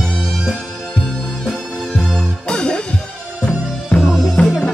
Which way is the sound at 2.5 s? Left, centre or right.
Centre.